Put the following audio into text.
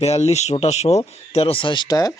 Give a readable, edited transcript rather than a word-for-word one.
42 রোটার সহ 13 size tyre.